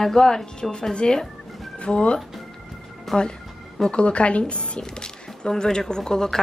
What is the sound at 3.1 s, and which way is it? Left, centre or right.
Speech, centre.